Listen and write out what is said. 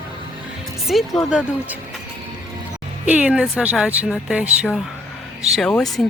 Світло дадуть. І незважаючи на те, що ще осінь.